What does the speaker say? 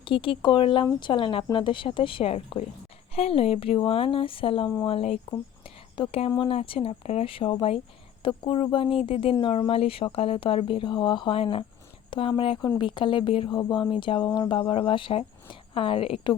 কি কি করলাম চলেন আপনাদের সাথে শেয়ার করি। হ্যালো এভরিওয়ান, আসসালামু আলাইকুম। তো কেমন আছেন আপনারা সবাই? তো কুরবানি ঈদের দিন নর্মালি সকালে তো আর বের হওয়া হয় না, তো আমরা এখন বিকালে বের হব। আমি যাব আমার বাবার বাসায় আর একটু।